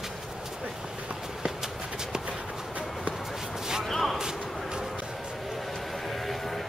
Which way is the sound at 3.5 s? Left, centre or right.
Centre.